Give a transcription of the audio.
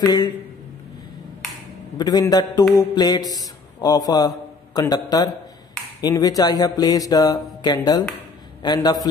Field between the two plates of a conductor in which I have placed a candle and the